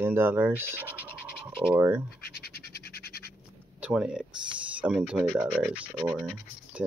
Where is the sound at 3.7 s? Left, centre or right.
Centre.